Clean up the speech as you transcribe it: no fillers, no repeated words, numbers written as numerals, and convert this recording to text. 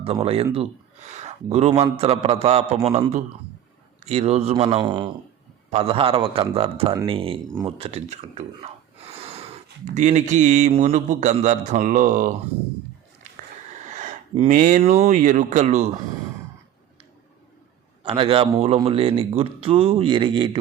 యందు గురుమంత్ర ప్రతాపమునందు ఈరోజు మనం 16వ కందార్థాన్ని ముచ్చటించుకుంటూ ఉన్నాం. దీనికి మునుపు కందార్థంలో మేను ఎరుకలు అనగా మూలము లేని గుర్తు ఎరిగేటి.